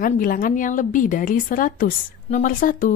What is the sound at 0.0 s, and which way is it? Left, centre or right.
A woman's voice, left.